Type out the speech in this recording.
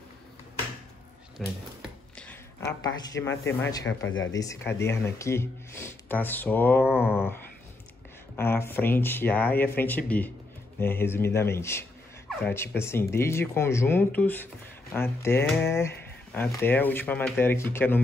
A parte de matemática, rapaziada, esse caderno aqui tá só a frente A e a frente B, né? Resumidamente. Tá, tipo assim, desde conjuntos até a última matéria aqui, que é número.